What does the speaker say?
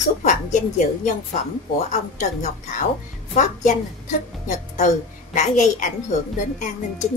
Xúc phạm danh dự nhân phẩm của ông Trần Ngọc Thảo, pháp danh Thích Nhật Từ, đã gây ảnh hưởng đến an ninh chính.